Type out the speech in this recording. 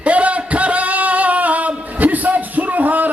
এরা কারা? হিসাব শুরু হওয়ার।